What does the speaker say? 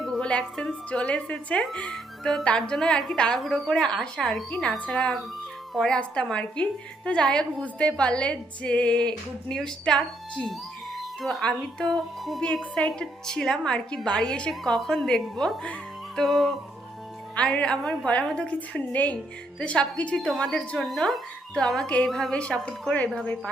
Google AdSense চলে এসেছে, তো তার জন্য আর কি তাড়াহুড়ো করে আসা আর কি, না ছাড়া পরে আসতাম আর কি। তো যাই হোক, বুঝতেই পারলে যে গুড নিউজটা কি। তো আমি তো খুবই এক্সাইটেড ছিলাম আর কি, বাড়ি এসে কখন দেখব। তো আর আমার বলার মতো কিছু নেই, তো সব কিছুই তোমাদের জন্য। তো আমাকে এইভাবেই সাপোর্ট করো, এইভাবেই।